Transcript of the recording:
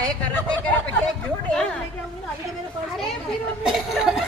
हे करा, ते करा, एक घेऊन ये. लेके आऊंगी ना, अभी तो मेरे पर्स. अरे फिर.